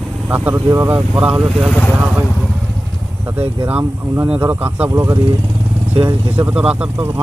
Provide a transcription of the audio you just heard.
রাস্তাটা যেভাবে করা হলো সেভাবে বেহাল হয়েছে। তাতে গ্রাম উন্নয়নে ধরো কাঁকসা ব্লকের সে হিসেবে তো রাস্তাটা তো।